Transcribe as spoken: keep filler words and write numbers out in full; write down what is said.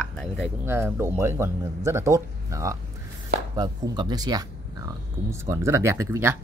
Đấy, thấy cũng độ mới còn rất là tốt. Đó. Và khung cầm chiếc xe đó, cũng còn rất là đẹp đấy quý vị nhá.